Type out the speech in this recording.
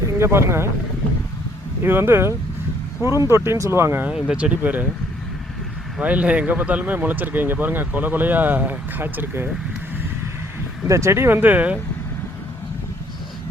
இங்கே பாருங்கள், இது வந்து குறுந்தொட்டின்னு சொல்லுவாங்க இந்த செடி பேர். வயலில் எங்கே பார்த்தாலுமே முளைச்சிருக்கு. இங்கே பாருங்கள், கொலை கொலையாக காய்ச்சிருக்கு. இந்த செடி வந்து